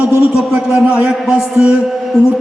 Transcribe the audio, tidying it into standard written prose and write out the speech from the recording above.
Anadolu topraklarına ayak bastığı Umur.